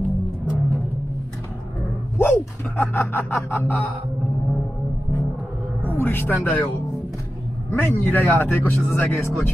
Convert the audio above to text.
Wow! Úristen, de jó! Mennyire játékos ez az egész kocsi!